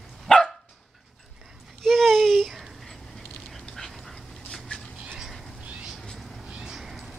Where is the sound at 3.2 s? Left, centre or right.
Centre.